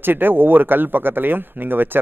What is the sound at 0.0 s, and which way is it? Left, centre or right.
A man's voice, right.